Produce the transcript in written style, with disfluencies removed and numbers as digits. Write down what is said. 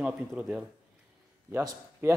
A pintura dela. E as peças.